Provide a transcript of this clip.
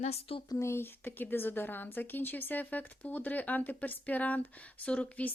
Наступний такий дезодорант закінчився, ефект пудри, антиперспірант 48.